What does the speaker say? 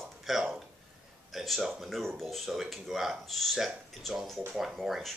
Self-propelled and self-maneuverable, so it can go out and set its own 4-point moorings.